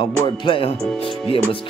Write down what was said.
Wordplay, yeah, it was.